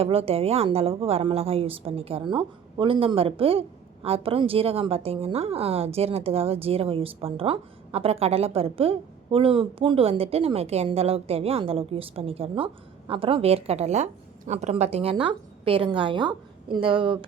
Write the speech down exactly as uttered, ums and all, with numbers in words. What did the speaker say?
எவ்வளோ தேவையோ அந்த அளவுக்கு வரமிளகாய் யூஸ் பண்ணிக்கிறணும். உளுந்தம்பருப்பு, அப்புறம் ஜீரகம் பார்த்திங்கன்னா ஜீரணத்துக்காக ஜீரகம் யூஸ் பண்ணுறோம். அப்புறம் கடலைப்பருப்பு, உளு பூண்டு வந்துட்டு நமக்கு எந்த அளவுக்கு தேவையோ அந்த அளவுக்கு யூஸ் பண்ணிக்கிறணும். அப்புறம் வேர்க்கடலை, அப்புறம் பார்த்திங்கன்னா பெருங்காயம். இந்த.